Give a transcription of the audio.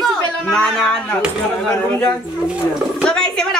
না না না, রুম যান। তো গাইস, এবার।